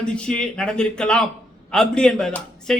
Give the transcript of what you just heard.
நடந்திருக்கலாம் அப்படி என்பதுதான். சரி.